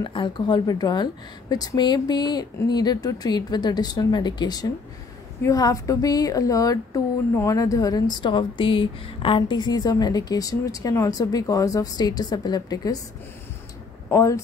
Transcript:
Alcohol withdrawal, which may be needed to treat with additional medication. You have to be alert to non-adherence of the anti-seizure medication, which can also be cause of status epilepticus. Also,